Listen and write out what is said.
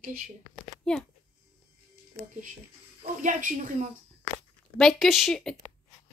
Kistje. Ja. Welk kistje? Oh ja, ik zie nog iemand. Bij kusje.